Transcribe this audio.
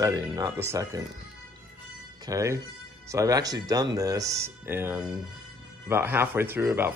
Setting, not the second. Okay, so I've actually done this, and about halfway through, about